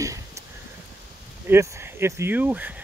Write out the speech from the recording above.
If you